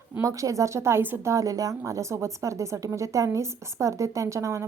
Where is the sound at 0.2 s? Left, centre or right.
Right.